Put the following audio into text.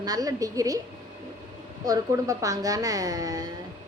நல்ல டிகிரி, ஒரு குடும்ப பாங்கான.